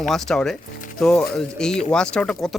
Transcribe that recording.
Watch টাওয়ারে। তো এই ওয়াচ টাওয়ারটা কত